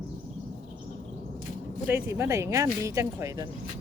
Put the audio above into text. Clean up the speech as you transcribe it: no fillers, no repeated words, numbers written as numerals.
ผู้ใดสิมาได้งานดีจังข่อยตอนนี้